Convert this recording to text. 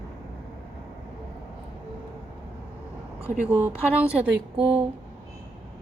그리고 파랑새도 있고.